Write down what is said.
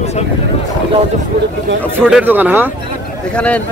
ফ্রুটের দোকান। হ্যাঁ, এখানে।